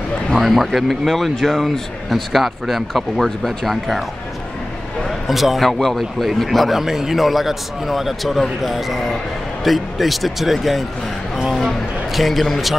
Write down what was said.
All right, Mark, and McMillan, Jones, and Scott for them. Couple words about John Carroll. I'm sorry. How well they played, McMillan. I mean, you know, like I told other guys, they stick to their game plan. Can't get them to turn.